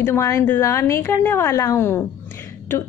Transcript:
तुम्हारा इंतज़ार नहीं करने वाला हूँ। टू।